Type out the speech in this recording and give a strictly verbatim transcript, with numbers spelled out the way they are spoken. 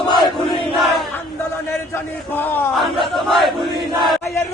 তোমায় ভুলি নাই। আন্দোলনের জনি আমরা তোমায় ভুলি নাই।